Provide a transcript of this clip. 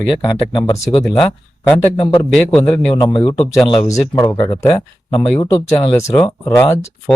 Contact number ಸಿಗೋದಿಲ್ಲ. Contact number ಬೇಕು ಅಂದರೆ ನೀವು ನಮ್ಮ YouTube channel visit ಮಾಡಬೇಕಾಗತ್ತೆ. ನಮ್ಮ ಯೂಟ್ಯೂಬ್ ಚಾನಲ್ ಹೆಸರು ರಾಜ್.